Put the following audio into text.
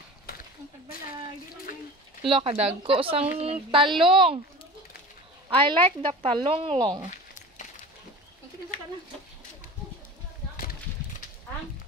Ang tagbalay, di lang. Lo kadagko sang talong. I like the talong long. Sige, saka na.